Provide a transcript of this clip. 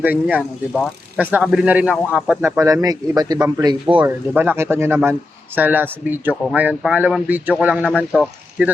Ganyan, di ba? Tapos nakabili na rin akong apat na palamig, iba't ibang flavor, di ba? Nakita nyo naman sa last video ko. Ngayon, pangalawang video ko lang naman to dito.